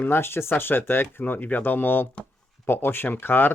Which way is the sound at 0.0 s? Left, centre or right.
Left.